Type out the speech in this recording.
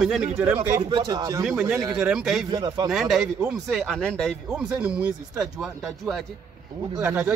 Mwenyewe nikiteremka hivi, mimi mwenyewe nikiteremka hivi, naenda hivi. Huyu mzee anaenda hivi. Huyu mzee ni mwizi, sitajua, nitajua aje? Atajua.